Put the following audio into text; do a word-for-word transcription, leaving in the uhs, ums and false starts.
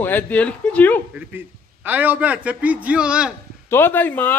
É dele que pediu. Ele pediu. Aí, Alberto, você pediu, né? Toda a imagem.